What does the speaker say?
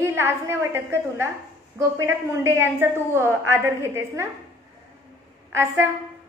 ही लाज नाही वाटत का तुला? गोपीनाथ मुंडे यांचा तू आदर घेतेस ना असा?